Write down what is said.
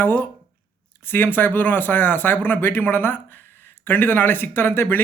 ನಾವು CM ಸಾಹೇಬ್ರನ್ನ ಭೇಟಿ ಮಾಡೋಣ. ಖಂಡಿತ ನಾಳೆ ಸಿಗ್ತಾರಂತೆ ಬೆಳಿಗ್ಗೆ.